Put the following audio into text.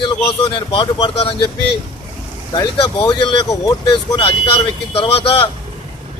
కోసం నేను పాటు పడతానని చెప్పి దళిత బహుజనుల యొక్క ఓట్లు వేసుకొని అధికారం ఎక్కిన తర్వాత.